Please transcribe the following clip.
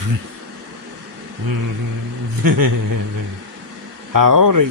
How old are